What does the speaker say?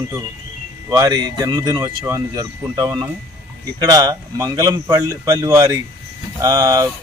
వారి జన్మదినోత్సవాన్ని జరుపుకుంటా ఉన్నాము. ఇక్కడ మంగళంపల్లి వారి.